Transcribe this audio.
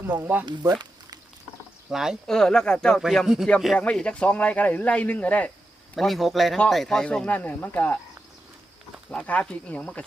หม่องบ่ เบิดหลาย เออแล้วก็เจ้าเตรียมแปลงไว้อีกจัก2 ไร่ก็ได้หรือไร่หนึงก็ได้ มันมี6 ไร่ทั้งใต้ไทย เพราะช่วงนั้นเนี่ยมันก็ราคาพริกอหย่างมันก็